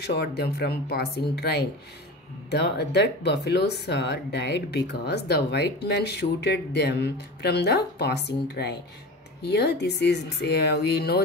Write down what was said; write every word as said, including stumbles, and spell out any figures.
Shot them from passing train. The, that buffaloes are died because the white man shooted them from the passing train. Here this is uh, we know.